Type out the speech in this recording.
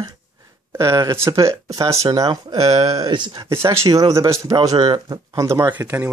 It's a bit faster now. It's actually one of the best browser on the market anyway.